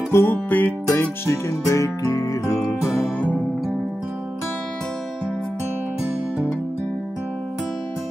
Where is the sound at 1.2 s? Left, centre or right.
Left.